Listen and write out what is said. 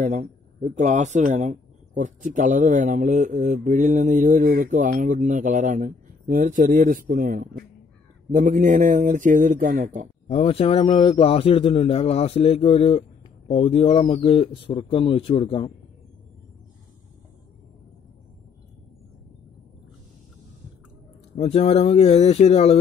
വേണം, ഒരു ഗ്ലാസ് വേണം, കുറച്ച് കളറ് വേണം. നമ്മൾ പീടിയിൽ നിന്ന് 20 രൂപയ്ക്ക് വാങ്ങാൻ കിട്ടുന്ന കളറാണ്. പിന്നെ ഒരു ചെറിയൊരു സ്പൂൺ വേണം. നമുക്കിനി അങ്ങനെ ചെയ്തെടുക്കാൻ നോക്കാം. അപ്പോൾ പക്ഷേ നമ്മൾ ഗ്ലാസ് എടുത്തിട്ടുണ്ട്. ആ ഗ്ലാസ്സിലേക്ക് ഒരു പകുതിയോളം നമുക്ക് സുർക്കൊന്ന് ഒഴിച്ചു കൊടുക്കാം. മച്ചാന്മാരെ, നമുക്ക് ഏകദേശം ഒരു അളവ്.